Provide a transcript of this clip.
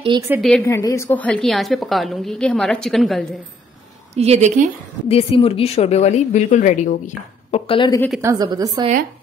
1 से 1.5 घंटे इसको हल्की आंच पे पका लूंगी कि हमारा चिकन गल जाए। ये देखें, देसी मुर्गी शोरबे वाली बिल्कुल रेडी हो गई है और कलर देखिए कितना जबरदस्त आया है।